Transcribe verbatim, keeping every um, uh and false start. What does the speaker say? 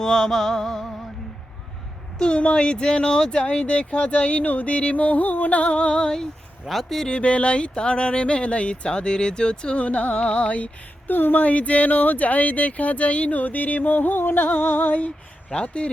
আমার। তোমায় যেন যাই দেখা যায় নদীর মোহনায়, রাতের বেলায় তারার মেলায় চাঁদের জোছনায়। তোমায় যেন যাই দেখা যায় নদীর মোহনায়, রাতের।